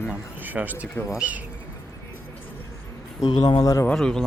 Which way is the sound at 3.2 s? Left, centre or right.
Left.